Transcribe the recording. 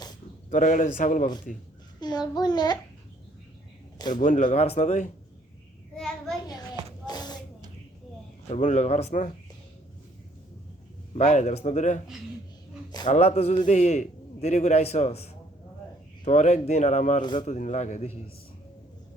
তোরা গেলে ছাগল বাকরতি। তোর বোন লগে পারস না তুই? তোর বোন লগে পারস না? বাইরে যাস না তোরে? আল্লাহ তো যদি দেখি দেরি করে আইসস, তোর একদিন আর আমার যতদিন লাগে দেখিস।